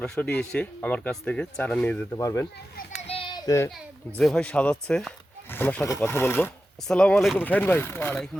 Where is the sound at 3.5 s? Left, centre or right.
Left.